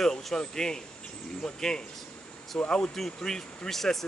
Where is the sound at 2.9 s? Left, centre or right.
Centre.